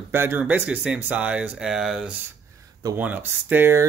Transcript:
Bedroom, basically the same size as the one upstairs.